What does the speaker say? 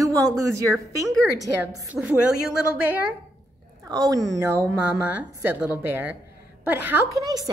You won't lose your fingertips, will you, Little Bear? Oh, no, Mama, said Little Bear. But how can I